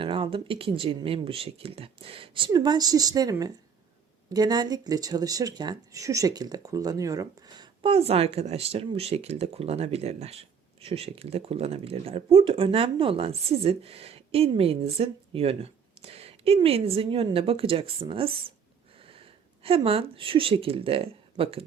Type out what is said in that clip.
Aldım. İkinci ilmeğim bu şekilde. Şimdi ben şişlerimi genellikle çalışırken şu şekilde kullanıyorum. Bazı arkadaşlarım bu şekilde kullanabilirler. Şu şekilde kullanabilirler. Burada önemli olan sizin ilmeğinizin yönü. İlmeğinizin yönüne bakacaksınız. Hemen şu şekilde bakın.